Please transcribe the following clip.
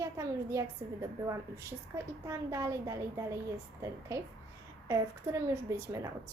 Ja tam już diaksy wydobyłam i wszystko i tam dalej, dalej, dalej jest ten cave, w którym już byliśmy na odcinku.